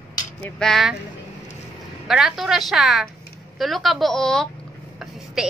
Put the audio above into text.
Diba? Barato ra siya. Tulo ka buok, 58.